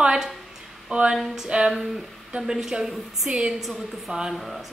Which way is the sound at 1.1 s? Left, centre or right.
Centre.